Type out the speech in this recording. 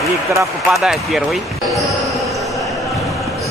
Викторов попадает первый.